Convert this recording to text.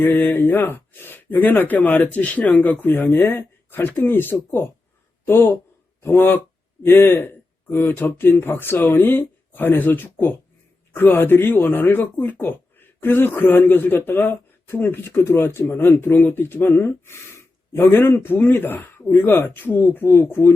영해냐? 영해는 아까 말했지 신양과 구향의 갈등이 있었고 또 동학의 그 접진 박사원이 관에서 죽고 그 아들이 원한을 갖고 있고 그래서 그러한 것을 갖다가 틈을 비집고 들어왔지만은 들어온 것도 있지만 영해는 부입니다. 우리가 주, 부, 군.